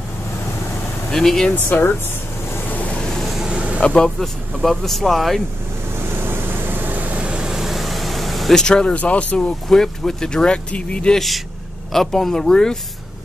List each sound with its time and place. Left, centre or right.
1.1 s speech: centre
1.5 s speech: left
2.7 s waves: left
3.0 s vehicle: centre
3.4 s vehicle: centre
3.8 s speech: centre
4.2 s speech: centre
5.9 s vehicle: right; by 9.5 s centre
9.7 s speech: centre
11.1 s speech: centre